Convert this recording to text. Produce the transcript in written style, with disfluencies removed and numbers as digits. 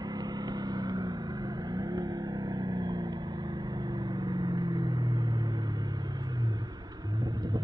(no speech)